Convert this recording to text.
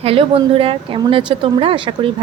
Hello বন্ধুরা, কেমন আছো তোমরা? আশা করি।